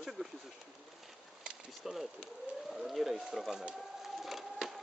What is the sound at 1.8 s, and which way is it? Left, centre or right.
Speech, centre.